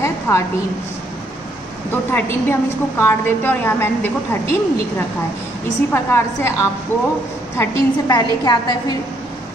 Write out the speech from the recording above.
है 13। तो 13 भी हम इसको काट देते हैं और यहाँ मैंने देखो 13 लिख रखा है। इसी प्रकार से आपको 13 से पहले क्या आता है फिर?